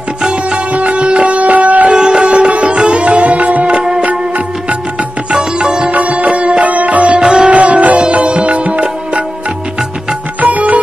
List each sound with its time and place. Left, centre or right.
0.2 s music: centre
0.7 s music: right
1.9 s sitar: right
3.7 s music: centre
5.3 s sitar: right
5.9 s music: right
7.2 s sitar: centre
7.4 s music: right
10.4 s music: right